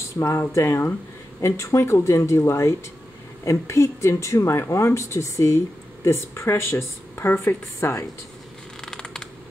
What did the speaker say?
Smiled down and twinkled in delight, and peeked into my arms to see this precious, perfect sight.